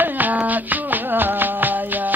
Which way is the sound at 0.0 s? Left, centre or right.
Right.